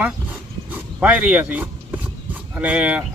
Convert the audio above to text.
પાઈ રહ્યા છીએ અને.